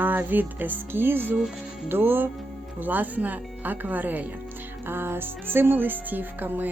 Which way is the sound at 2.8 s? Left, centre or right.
Right.